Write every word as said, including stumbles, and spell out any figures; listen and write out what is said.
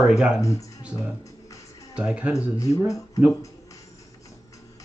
Already gotten. There's a die cut. Is it zebra? Nope.